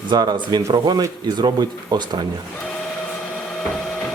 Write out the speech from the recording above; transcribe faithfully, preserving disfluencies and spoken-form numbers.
Зараз він прогонить і зробить останнє.